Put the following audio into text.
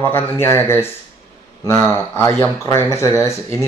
Makan ini ya guys. Nah, ayam kremes ya guys. Ini